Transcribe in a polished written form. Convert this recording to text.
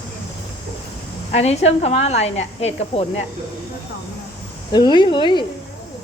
อันนี้เชื่อมคำว่าอะไรเนี่ย เหตุกับผลเนี่ย เฮ้ยเฮ้ย